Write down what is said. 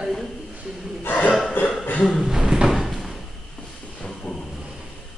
Proponu.